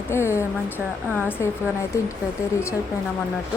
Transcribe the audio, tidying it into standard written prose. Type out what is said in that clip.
అయితే మంచిగా సేఫ్గానైతే ఇంటికైతే రీచ్ అయిపోయినాం అన్నట్టు.